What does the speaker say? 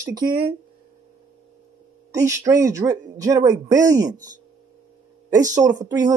The kid. These strains generate billions. They sold it for 300.